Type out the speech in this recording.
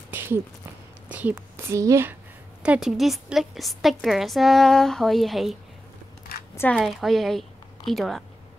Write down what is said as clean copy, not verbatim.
貼貼紙，即係貼啲 stickers 啦，可以喺，即係可以喺呢度啦。